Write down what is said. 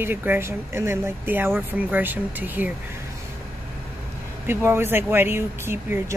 To Gresham, and then like the hour from Gresham to here. People are always like, why do you keep your job?